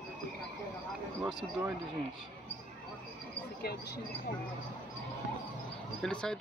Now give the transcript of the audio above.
Negócio doido, gente. Esse aqui é o bichinho do calor. Ele sai.